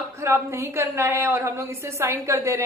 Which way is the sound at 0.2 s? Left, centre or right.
Right.